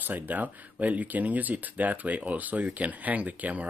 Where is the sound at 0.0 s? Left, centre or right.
Right.